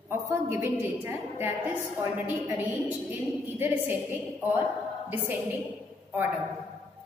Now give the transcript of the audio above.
Of a given data that is already arranged in either ascending or descending order.